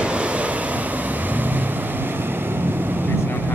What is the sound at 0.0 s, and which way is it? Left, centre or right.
Waves, right.